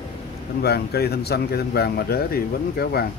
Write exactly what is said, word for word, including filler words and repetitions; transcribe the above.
Thân vàng, cây thân xanh, cây thân vàng mà rễ thì vẫn kéo vàng.